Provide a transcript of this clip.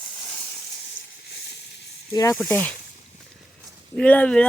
विळा कुठे आहे? विळा विळा.